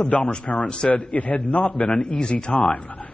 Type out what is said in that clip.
Of Dahmer's parents said it had not been an easy time.